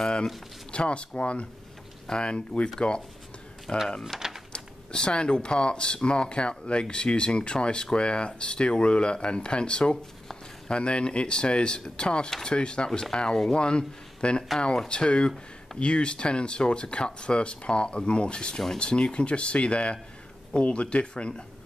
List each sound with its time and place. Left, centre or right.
0.7 s speech: left
4.1 s speech: centre
4.5 s speech: left